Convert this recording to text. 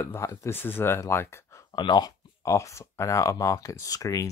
This is a like an off and out of market screen.